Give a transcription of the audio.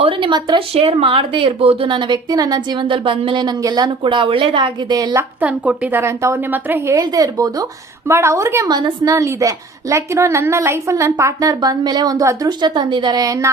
ಅವರು ನಿಮ್ಮ ಹತ್ರ ಶೇರ್ ಮಾಡದೇ ಇರ್ಬೋದು, ನನ್ನ ವ್ಯಕ್ತಿ ನನ್ನ ಜೀವನದಲ್ಲಿ ಬಂದ್ಮೇಲೆ ನನ್ಗೆಲ್ಲಾನು ಕೂಡ ಒಳ್ಳೇದಾಗಿದೆ, ಲಕ್ ತಂದು ಕೊಟ್ಟಿದ್ದಾರೆ ಅಂತ ಅವ್ರು ನಿಮ್ಮ ಹತ್ರ ಹೇಳ್ದೇ ಇರ್ಬೋದು. ಬಟ್ ಅವ್ರಿಗೆ ಮನಸ್ಸಿನಲ್ಲಿ ಇದೆ, ಲೈಕ್ ನನ್ನ ಲೈಫಲ್ಲಿ ನನ್ನ ಪಾರ್ಟ್ನರ್ ಬಂದ್ಮೇಲೆ ಒಂದು ಅದೃಷ್ಟ ತಂದಿದ್ದಾರೆ.